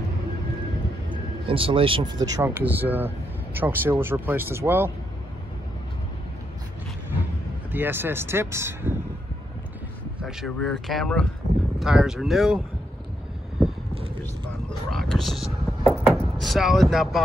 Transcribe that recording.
Insulation for the trunk is, trunk seal was replaced as well. The SS tips. It's actually a rear camera. Tires are new. Here's the bottom of the rockers. Is solid, not